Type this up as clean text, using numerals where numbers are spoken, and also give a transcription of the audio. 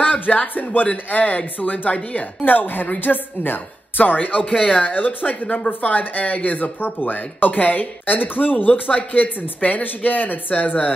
Wow, Jackson, what an excellent idea. No, Henry, just no. Sorry, okay, it looks like the number 5 egg is a purple egg. Okay. And the clue looks like it's in Spanish again. It says,